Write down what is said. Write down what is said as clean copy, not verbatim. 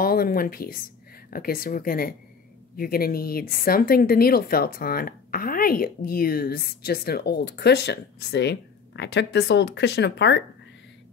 All in one piece. Okay, so you're gonna need something to needle felt on. I use just an old cushion, see? I took this old cushion apart.